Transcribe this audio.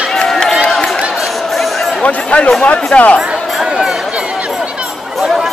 이번지 팔 너무 앞이다.